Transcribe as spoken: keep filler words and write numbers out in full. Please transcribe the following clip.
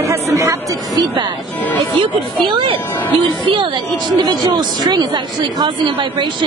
It has some haptic feedback. If you could feel it, you would feel that each individual string is actually causing a vibration.